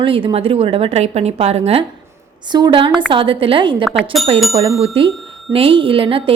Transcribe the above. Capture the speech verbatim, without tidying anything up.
இது மாதிரி ஒரு தடவை ட்ரை பண்ணி பாருங்கள். சூடான சாதத்தில் இந்த பச்சை பயிறு குழம்பு ஊற்றி நெய் இல்லைன்னா.